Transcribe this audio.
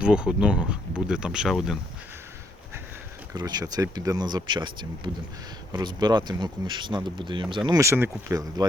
Двох одного буде там ще один. Коротше, цей піде на запчасті. Ми будемо розбирати, може, комусь щось треба буде ЮМЗ. Ну, ми ще не купили.